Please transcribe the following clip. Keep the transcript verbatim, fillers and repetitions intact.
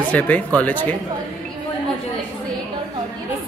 Day पे college के?